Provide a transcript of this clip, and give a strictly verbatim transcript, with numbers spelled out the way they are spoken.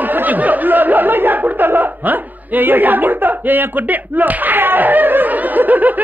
ल ल ल यहाँ कुट्दा ल। ए यहाँ कुट्ने, ए यहाँ कुट्ने। ल।